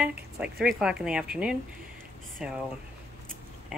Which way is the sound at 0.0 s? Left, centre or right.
Centre.